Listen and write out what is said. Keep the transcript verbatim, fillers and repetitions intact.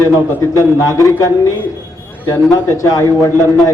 नव्हता. तिथल्या नागरिकांनी त्यांना, त्याच्या आई वडिलांना.